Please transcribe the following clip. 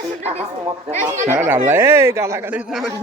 আল্লাহ, এই গালাগালি।